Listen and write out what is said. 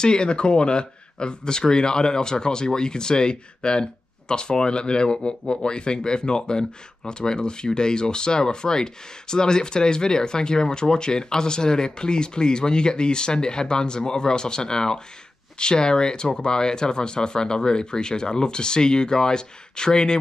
See it in the corner of the screen. I don't know, obviously I can't see what you can see, then that's fine. Let me know what you think. But if not, then we'll have to wait another few days or so, I'm afraid. So that is it for today's video. Thank you very much for watching. As I said earlier, please, please, when you get these Sendit headbands and whatever else I've sent out, share it, talk about it, tell a friend to tell a friend. I really appreciate it. I'd love to see you guys training.